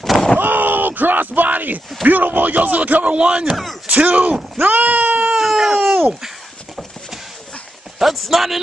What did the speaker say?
Oh, crossbody. Beautiful. He goes to the cover. 1, 2. No! That's not enough.